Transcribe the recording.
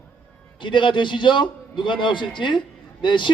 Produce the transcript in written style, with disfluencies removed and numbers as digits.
기대가 되시죠? 누가 나오실지? 네.